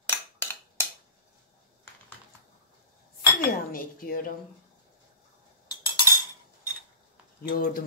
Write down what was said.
Sıvı yağımı ekliyorum. Yoğurdumu